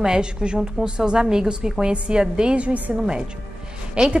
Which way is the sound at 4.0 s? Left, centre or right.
Right.